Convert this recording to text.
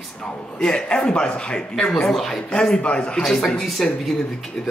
In all of us. Yeah, everybody's a hype beast. Everyone's a little hype beast. Everybody's a hype beast. It's just like we said at the beginning of